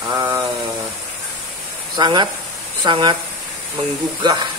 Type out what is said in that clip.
Sangat sangat menggugah.